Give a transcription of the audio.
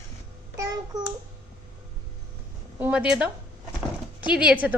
Thank you. Uma দিয়ে দাও। কি দিয়েছে?